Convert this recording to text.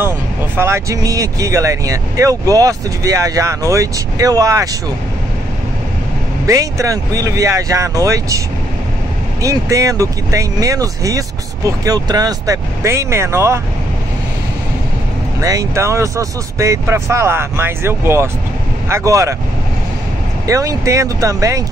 Vou falar de mim aqui, galerinha. Eu gosto de viajar à noite. Eu acho bem tranquilo viajar à noite. Entendo que tem menos riscos, porque o trânsito é bem menor, né? Então eu sou suspeito para falar, mas eu gosto. Agora, eu entendo também que